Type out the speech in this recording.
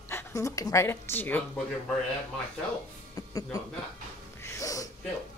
I'm looking right at you. I'm looking right at myself. No, I'm not. But still.